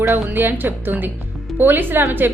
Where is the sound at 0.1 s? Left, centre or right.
Right.